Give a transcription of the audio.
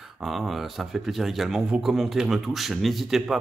Hein, ça me fait plaisir également. Vos commentaires me touchent. N'hésitez pas.